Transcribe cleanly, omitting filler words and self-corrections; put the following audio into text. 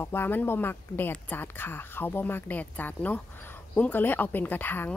อกว่ามันบ่มักแดดจัดค่ะ เขาบ่มักแดดจัดเนาะ บุ๋มก็เลยเอาเป็นกระถาง